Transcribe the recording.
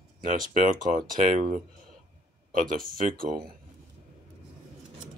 Another spell called Tailor of the Fickle.